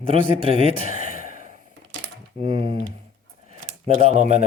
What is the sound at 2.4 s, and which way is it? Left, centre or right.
Speech, right.